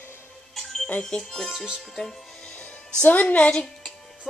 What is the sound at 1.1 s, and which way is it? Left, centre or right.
Speech, left.